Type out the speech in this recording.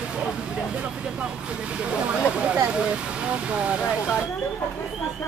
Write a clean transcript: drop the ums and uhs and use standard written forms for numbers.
Little bit time left. Oh God.